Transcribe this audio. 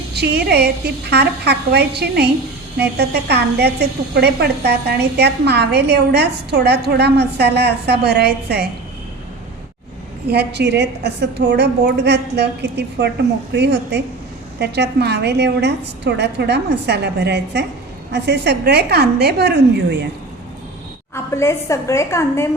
चीर आहे ती फार फाकवायची नाही, नाहीतर त्या कांद्याचे तुकडे पडतात आणि त्यात मावेल एवढाच थोडा थोडा मसाला असा भरायचा आहे. ह्या चिरेत असं थोडं बोट घातलं की ती फट मोकळी होते. त्याच्यात मावेल एवढाच थोडा थोडा मसाला भरायचा आहे. असे सगळे कांदे भरून घेऊया. आपले सगळे कांदे.